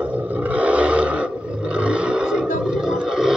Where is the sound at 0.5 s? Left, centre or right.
Right.